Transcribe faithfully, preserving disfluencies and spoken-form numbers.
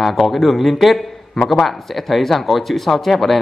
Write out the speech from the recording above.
À, có cái đường liên kết mà các bạn sẽ thấy rằng có cái chữ sao chép ở đây.